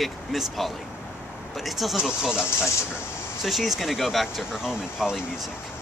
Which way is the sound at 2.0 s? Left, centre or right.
Centre.